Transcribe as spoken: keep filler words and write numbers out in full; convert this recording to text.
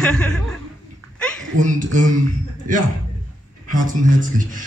Und ähm, ja, Harz und herzlich.